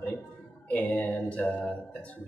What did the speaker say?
And that's who